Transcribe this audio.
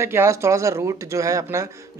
कि आज थोड़ा सा रूट जो है अपना।